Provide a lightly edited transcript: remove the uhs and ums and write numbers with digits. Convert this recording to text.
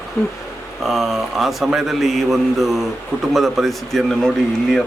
ಆ ಸಮಯದಲ್ಲಿ ಈ ಒಂದು ಕುಟುಂಬದ ಪರಿಸ್ಥಿತಿಯನ್ನು ನೋಡಿ ಇಲ್ಲಿಯ.